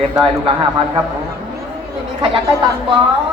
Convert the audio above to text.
ได้ลูกละ5,000ครับ ไม่มีใครอยากได้ตังค์บ่